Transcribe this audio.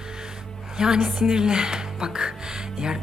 Yani sinirli. Bak eğer